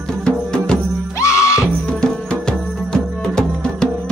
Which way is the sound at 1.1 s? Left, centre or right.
Left.